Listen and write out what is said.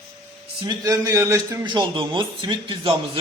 Simitlerini yerleştirmiş olduğumuz simit pizzamızı.